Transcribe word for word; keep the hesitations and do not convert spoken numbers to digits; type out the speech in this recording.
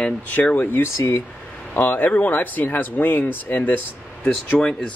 And share what you see. Uh, everyone I've seen has wings, and this, this joint is